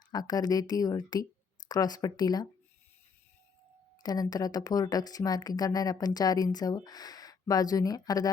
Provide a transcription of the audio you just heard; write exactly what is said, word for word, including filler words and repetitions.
आकार देते वरती क्रॉसपट्टीला. त्यानंतर आता फोर टक्सची मार्किंग करणार आपण चार इंच बाजूने अर्धा.